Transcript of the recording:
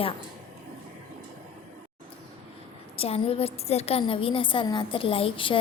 चॅनलवरती जर का नवीन असाल ना, तर लाईक, शेअर.